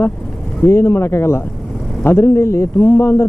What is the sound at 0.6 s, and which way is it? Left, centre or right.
Speech, left.